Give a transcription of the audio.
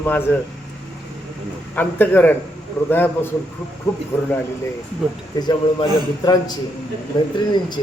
माझं अंतकरण हृदयापासून खूप खूप भरून आलेलं आहे. त्याच्यामुळे माझ्या मित्रांची, मैत्रिणींची.